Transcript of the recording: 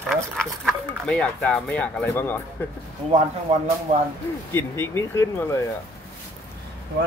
ไม่อยากจามไม่อยากอะไรบ้างเหรอ เมื่อวานทั้งวันแล้วเมื่อวาน กลิ่นพริกนี่ขึ้นมาเลยอ่ะ